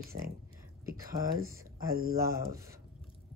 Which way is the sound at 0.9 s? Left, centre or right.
Right.